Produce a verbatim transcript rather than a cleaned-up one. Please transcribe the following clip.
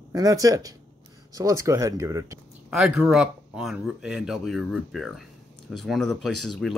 And that's it. So let's go ahead and give it a... I grew up on A and W root beer. It was one of the places we